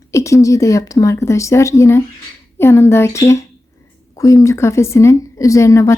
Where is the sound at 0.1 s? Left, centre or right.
Centre.